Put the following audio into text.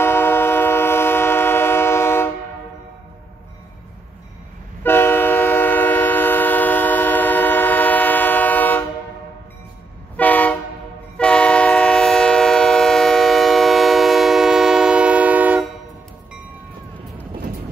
(no speech)